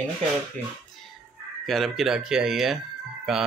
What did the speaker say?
ना कैरव की राखी आई है। कहाँ?